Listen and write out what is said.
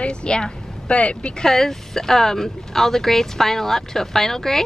Yeah. But because all the grades final up to a final grade,